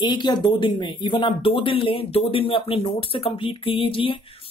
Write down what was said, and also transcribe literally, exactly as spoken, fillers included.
एक या दो दिन में, इवन आप दो दिन लें, दो दिन में अपने नोट्स से कंप्लीट कीजिए।